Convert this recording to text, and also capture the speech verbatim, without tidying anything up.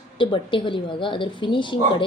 ಬಟ್ಟೆ ಹೊಲಿಯುವಾಗ ಅದರ ಫಿನಿಶಿಂಗ್ ಕಡೆ.